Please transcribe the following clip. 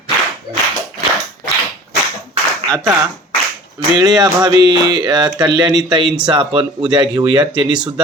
आता वेळेअभावी कल्याणीताईंचा आपण उद्या घेऊया. त्यांनीसुद्धा.